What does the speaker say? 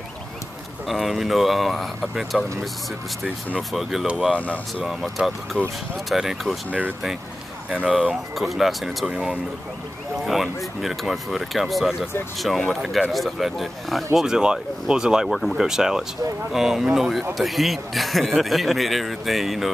I've been talking to Mississippi State, for a good little while now. So I talked to coach, the tight end coach, and everything. And Coach Knox and told me he wanted me to come up for the camp so I could show him what I got and stuff like that. All right. What was it like? What was it like working with Coach Salich? The heat, the heat made everything.